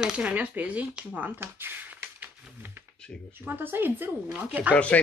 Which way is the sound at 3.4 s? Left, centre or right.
Right.